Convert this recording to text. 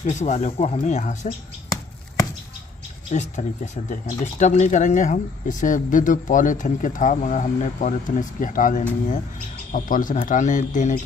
इस वाले को हमें यहाँ से इस तरीके से देखें, डिस्टर्ब नहीं करेंगे हम इसे। विद पॉलीथिन के था मगर हमने पॉलीथिन इसकी हटा देनी है और पॉलीथिन हटाने देने के।